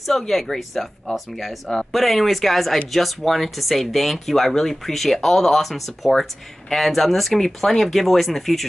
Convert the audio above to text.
So yeah, great stuff. Awesome, guys. But anyways, guys, I just wanted to say thank you. I really appreciate all the awesome support, and there's going to be plenty of giveaways in the future.